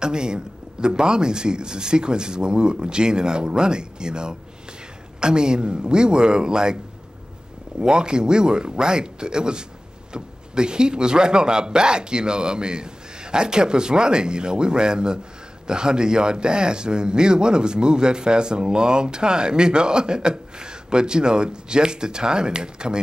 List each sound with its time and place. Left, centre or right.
0.0 s speech: right
7.8 s speech: right